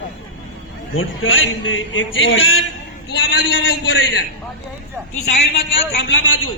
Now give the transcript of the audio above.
Monster ટીમને 1 point. ચિંતન, તું આ બાજુ હવે ઊભો રહી જા. તું સાઈડમાં, તારા થાંભલા બાજુ.